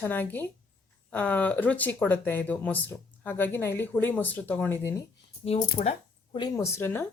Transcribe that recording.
ಚೆನ್ನಾಗಿ ರುಚಿ ಕೊಡುತ್ತೆ ಇದು ಮೊಸರು. ಹಾಗಾಗಿ ನಾನು ಇಲ್ಲಿ ಹುಳಿ ಮೊಸರು ತೊಗೊಂಡಿದ್ದೀನಿ. ನೀವು ಕೂಡ ಹುಳಿ ಮೊಸರನ್ನ.